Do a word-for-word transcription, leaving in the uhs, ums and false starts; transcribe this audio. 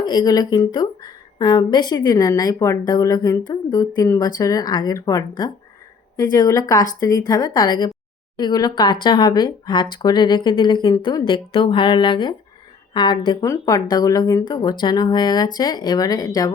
এগুলো কিন্তু বেশি দিনের না, এই পর্দাগুলো কিন্তু দু তিন বছরের আগের পর্দা। এই যেগুলো কাচতে দিতে হবে, তার আগে এগুলো কাঁচা হবে, ভাঁজ করে রেখে দিলে কিন্তু দেখতেও ভালো লাগে। আর দেখুন পর্দাগুলো কিন্তু গোছানো হয়ে গেছে। এবারে যাব।